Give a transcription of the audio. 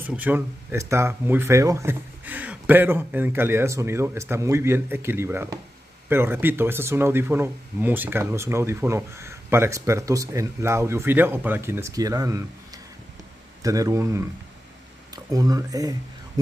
Construcción está muy feo, pero en calidad de sonido está muy bien equilibrado. Pero repito, este es un audífono musical, no es un audífono para expertos en la audiofilia o para quienes quieran tener un